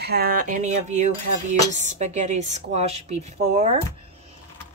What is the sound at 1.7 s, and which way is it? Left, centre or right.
A woman's voice, right.